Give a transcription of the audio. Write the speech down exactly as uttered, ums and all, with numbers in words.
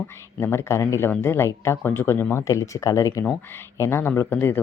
இந்த மாதிரி கரண்டியில் வந்து லைட்டாக கொஞ்சம் கொஞ்சமாக தெளித்து கலரிக்கணும். ஏன்னா நம்மளுக்கு வந்து இது.